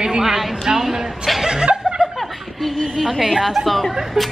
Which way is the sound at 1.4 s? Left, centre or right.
Right.